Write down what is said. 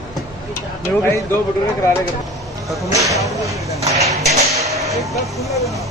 भाई दो भटूरे करा रहे।